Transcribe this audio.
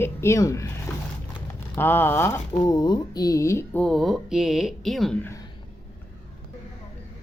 இம். ஆ, உ, இ, ஓ, ஏ, இம்.